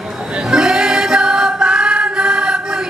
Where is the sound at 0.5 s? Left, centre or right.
Centre.